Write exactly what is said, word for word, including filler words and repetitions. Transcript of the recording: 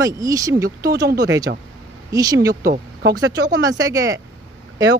이십육 도 정도 되죠. 이십육 도. 거기서 조금만 세게 에어.